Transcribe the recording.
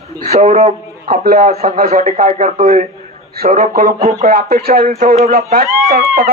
सौरभ आपल्या संघासाठी काय करतोय? सौरभ कडून खूप काही अपेक्षा आहे. सौरभला बॅट.